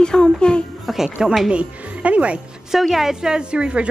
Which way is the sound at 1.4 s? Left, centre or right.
Right.